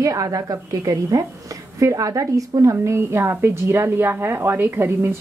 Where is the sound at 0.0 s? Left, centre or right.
Right.